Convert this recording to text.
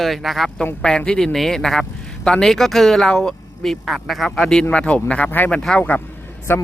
เลยนะครับ ตรงแปลงที่ดินนี้นะครับ ตอนนี้ก็คือเราบีบอัดนะครับเอาดินมาถมนะครับ ให้มันเท่ากับเสม